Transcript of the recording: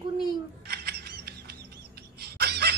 Kuning.